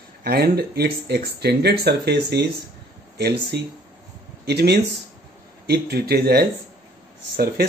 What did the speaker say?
and its extended surface is LC. It means it treated as surface.